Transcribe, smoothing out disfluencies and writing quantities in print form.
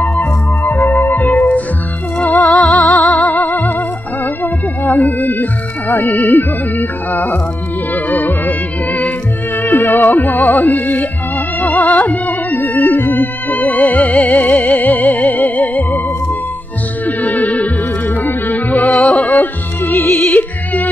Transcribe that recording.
사랑은 한 번 가면 영원히 안 오는데 추억이.